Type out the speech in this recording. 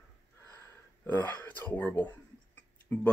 Ugh, it's horrible.